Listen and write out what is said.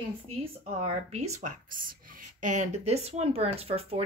These are beeswax, and this one burns for 40.